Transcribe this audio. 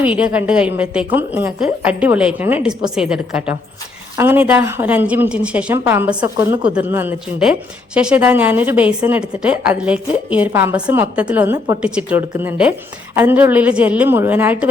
Video കണ്ടു കഴിയുമ്പോഴത്തേക്കും നിങ്ങൾക്ക് അടിപൊളിയായിട്ട് തന്നെ ഡിസ്പോസ് ചെയ്തെടുക്കാം കേട്ടോ. അങ്ങനെ ഇതാ ഒരു 5 മിനിറ്റിന് ശേഷം പാമ്പസൊക്കെ ഒന്ന് കുതിർന്ന് വന്നിട്ടുണ്ട്. ശേഷം ഇതാ ഞാനൊരു ബേസൻ എടുത്തിട്ട് അതിലേക്ക് ഈ ഒരു പാമ്പസ് മൊത്തത്തിലൊന്ന് പൊട്ടിച്ചിട്ട് കൊടുക്കുന്നുണ്ട്. അതിന്റെ ഉള്ളിൽ ജെല്ല് മുഴുവനായിട്ട്